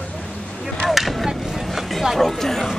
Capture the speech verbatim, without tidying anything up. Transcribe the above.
It broke down.